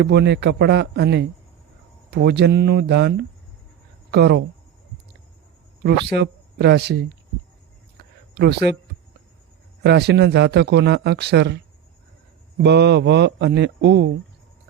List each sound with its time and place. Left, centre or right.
0.0 s a man's voice: right
5.8 s speech: right
7.9 s a sound: right
9.8 s a man's voice: right
12.6 s a man's voice: right